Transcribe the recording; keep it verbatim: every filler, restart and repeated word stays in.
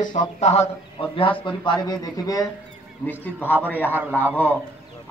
ସପ୍ତାହ ଅଭ୍ୟାସ କରିପାରିବେ, ଦେଖିବେ ନିଶ୍ଚିତ ଭାବରେ ଏହାର ଲାଭ।